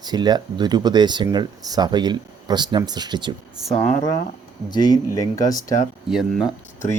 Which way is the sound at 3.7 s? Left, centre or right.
Centre.